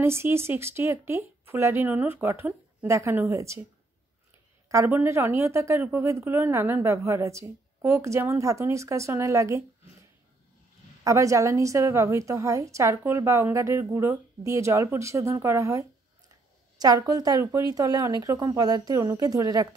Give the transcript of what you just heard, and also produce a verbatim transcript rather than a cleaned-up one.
C sixty একটি fullerene অণুর গঠন দেখানো হয়েছে। কার্বনের অনিয়তাকার উপভেদগুলোর নানান ব্যবহার আছে। কোক যেমন ধাতু নিষ্কাশনে লাগে, আবার জ্বালানি হিসাবে ব্যবহৃত হয়। চারকোল বা অঙ্গারের গুঁড়ো দিয়ে জল পরিশোধন করা হয়। চারকোল তার উপরিতলে অনেক রকম পদার্থের অণুকে ধরে রাখতে।